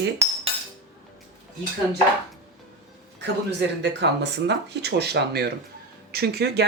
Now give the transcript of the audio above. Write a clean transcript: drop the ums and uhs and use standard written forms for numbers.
Yıkanacak kabın üzerinde kalmasından hiç hoşlanmıyorum. Çünkü